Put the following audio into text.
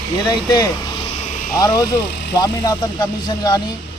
ఏదైతే ఆ రోజు స్వామినాథన్ కమిషన్ కానీ,